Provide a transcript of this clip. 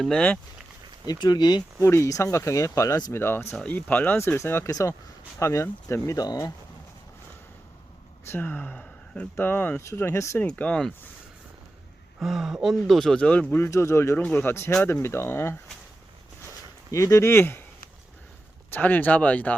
열매, 잎줄기, 뿌리, 이 삼각형의 밸런스입니다. 자, 이 밸런스를 생각해서 하면 됩니다. 자, 일단 수정했으니까 온도 조절, 물 조절 이런 걸 같이 해야 됩니다. 얘들이 자리를 잡아야지 다.